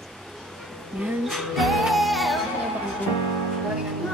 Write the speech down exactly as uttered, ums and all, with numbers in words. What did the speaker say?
Yan.